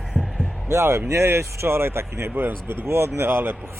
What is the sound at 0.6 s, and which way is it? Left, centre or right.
Speech, right.